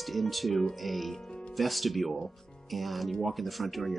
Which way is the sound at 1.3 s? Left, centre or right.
Left.